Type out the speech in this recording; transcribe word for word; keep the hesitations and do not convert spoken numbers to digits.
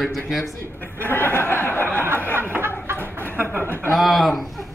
To K F C. Um.